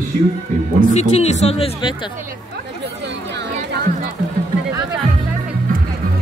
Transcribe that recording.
You a wonderful Sitting is always better.